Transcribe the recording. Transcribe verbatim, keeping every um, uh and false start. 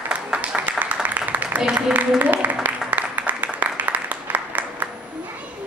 Thank you, Julia.